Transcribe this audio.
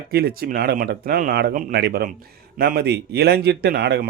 லட்சுமி நாடக மன்றத்தினால் நாடகம் நடைபெறும். நமது இளஞ்சிட்டு நாடக.